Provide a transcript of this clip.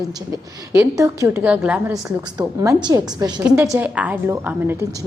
ఎంతో క్యూట్ గా glamorous looks తో మంచి ఎక్స్ప్రెషన్ కిండర్ జాయ్ యాడ్ లో ఆమె నటించిన.